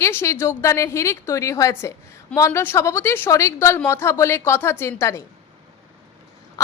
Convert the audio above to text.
সেই যোগদানের হিড়িক তৈরি হয়েছে। মণ্ডল সভাপতি শরিক দল মথা বলে কথা চিন্তা নেই।